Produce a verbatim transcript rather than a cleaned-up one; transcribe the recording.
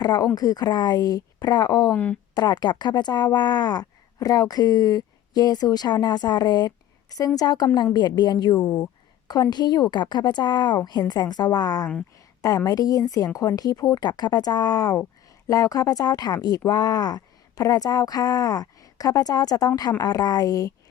ระองค์คือใคร พระองค์ตรัสกับข้าพเจ้าว่า เราคือเยซูชาวนาซาเรตซึ่งเจ้ากำลังเบียดเบียนอยู่ คนที่อยู่กับข้าพเจ้าเห็นแสงสว่าง แต่ไม่ได้ยินเสียงคนที่พูดกับข้าพเจ้า แล้วข้าพเจ้าถามอีกว่า พระเจ้าข้า ข้าพเจ้าจะต้องทำอะไร